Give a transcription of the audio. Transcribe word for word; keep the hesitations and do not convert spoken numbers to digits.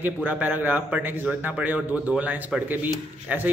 कि पूरा पैराग्राफ पढ़ने की ज़रूरत ना पड़े और दो दो लाइंस पढ़ के भी ऐसे ही।